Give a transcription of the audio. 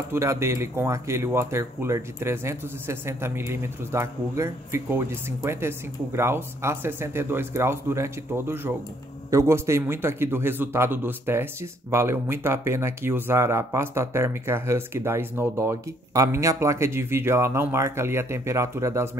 Temperatura dele com aquele water cooler de 360 mm da Cougar ficou de 55 graus a 62 graus durante todo o jogo. Eu gostei muito aqui do resultado dos testes, valeu muito a pena aqui usar a pasta térmica Husky da Snowdog. A minha placa de vídeo ela não marca ali a temperatura das